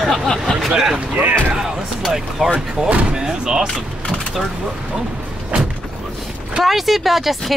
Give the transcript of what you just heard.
We're back. Yeah. Wow, this is like hardcore, man. This is awesome. Third row. Oh. Put on your seatbelt, just kidding.